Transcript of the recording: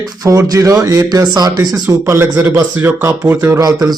40 APSRTC super luxury bus యొక్క పూర్తి వివరాలు తెలుసు.